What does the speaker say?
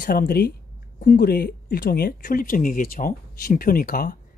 사람들이 궁궐의 일종의 출입증이겠죠. 쉼표니까.